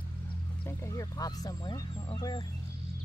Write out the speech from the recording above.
I think I hear Pop somewhere. I don't know where.